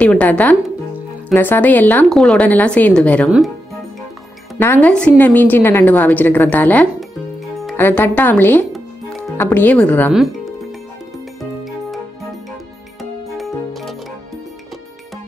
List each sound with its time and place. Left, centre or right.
0.0 s a woman's voice: centre
4.6 s a woman's voice: centre
13.4 s music: centre